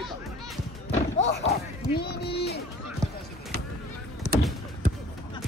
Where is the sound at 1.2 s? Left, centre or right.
Left.